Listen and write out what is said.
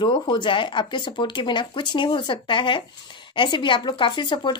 Grow हो जाए। आपके सपोर्ट के बिना कुछ नहीं हो सकता है। ऐसे भी आप लोग काफ़ी सपोर्ट।